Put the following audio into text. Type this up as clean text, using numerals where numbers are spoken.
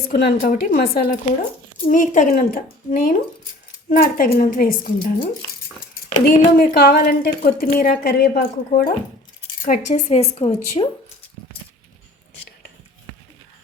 వేసుకున్నాను కాబట్టి మసాలా కూడా మీకు తగినంత, నేను నాకు తగినంత వేసుకుంటాను. దీనిలో మీరు కావాలంటే కొత్తిమీర, కరివేపాకు కూడా కట్ చేసి వేసుకోవచ్చు.